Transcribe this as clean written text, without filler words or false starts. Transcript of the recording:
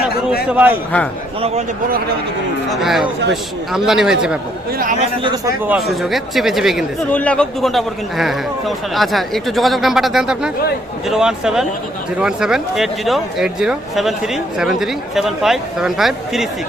গরু উঠছে ভাই। হ্যাঁ। মনে করেন যে বড় হাটের মতো গরু উঠছে। হ্যাঁ, বেশ আমদানি হয়েছে ব্যাপক। ওই জন্য আমরা সুযোগে সব ব্যবহার করি। সুযোগে চেপে চেপে কিনতেছে। রোল লাগুক, 2 ঘন্টা পর কিন্তু। হ্যাঁ হ্যাঁ সমস্যা নেই। আচ্ছা, একটু যোগাযোগ নাম্বারটা দেন তো আপনার। 017 017 80 80 73 73 75 75 36।